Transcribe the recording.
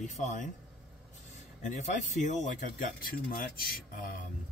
Fine. And if I feel like I've got too much